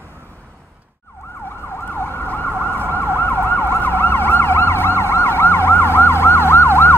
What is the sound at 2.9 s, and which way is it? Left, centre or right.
Emergency vehicle, left.